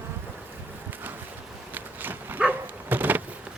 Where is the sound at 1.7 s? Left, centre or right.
Right.